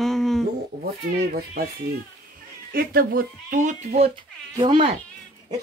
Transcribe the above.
Ну, вот мы его спасли. Это вот тут вот, Тёма.